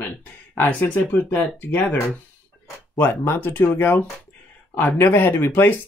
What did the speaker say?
Since I put that together, what, a month or two ago, I've never had to replace